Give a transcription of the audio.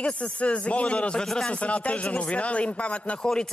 С Мога да разведра с една тъжна новина. Им памет на хорица.